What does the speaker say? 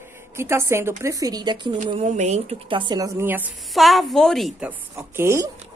Que tá sendo preferida aqui no meu momento, que tá sendo as minhas favoritas, ok?